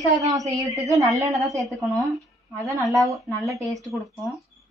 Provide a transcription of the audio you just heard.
சாதம் செய்யறதுக்கு நல்லெண்ணெய் தான் சேர்த்துக்கணும். அதான் நல்ல டேஸ்ட் கொடுக்கும்.